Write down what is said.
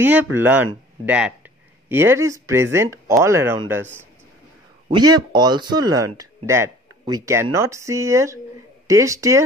We have learned that air is present all around us. We have also learned that we cannot see air, taste air.